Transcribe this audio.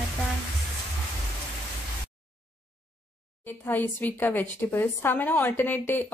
ये था इस वीक का वेजिटेबल्स। हम है ना ऑल्टरनेट डे।